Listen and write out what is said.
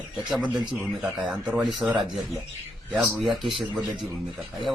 त्याच्याबद्दलची भूमिका काय, आंतरवाली सह राज्यातल्या या केसेसबद्दलची भूमिका काय, या.